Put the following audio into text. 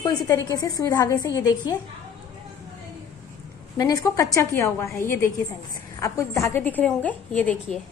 तो इसी तरीके से सुई धागे से, ये देखिए मैंने इसको कच्चा किया हुआ है। ये देखिए फ्रेंड्स, आपको धागे दिख रहे होंगे, ये देखिए।